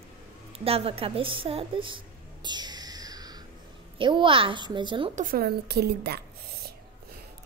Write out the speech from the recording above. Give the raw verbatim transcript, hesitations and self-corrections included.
Dava cabeçadas. Eu acho, mas eu não tô falando que ele dá.